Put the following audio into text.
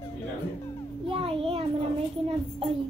Yeah, I am, and I'm making a